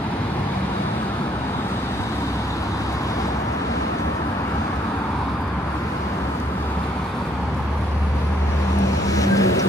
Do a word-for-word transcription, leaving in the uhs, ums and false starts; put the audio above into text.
(no speech)